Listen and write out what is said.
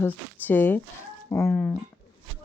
হচ্ছে।